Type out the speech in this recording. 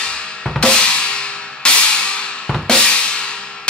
(no speech)